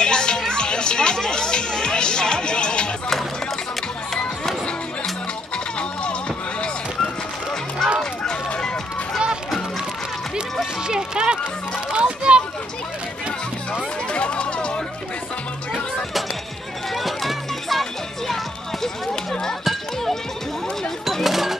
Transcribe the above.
Benim o şişe. Aldım.